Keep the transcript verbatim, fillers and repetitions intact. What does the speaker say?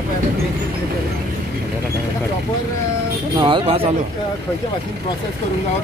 Proper ना, चालू. खंयच्या भाशेन प्रोसेस करूंक जावो.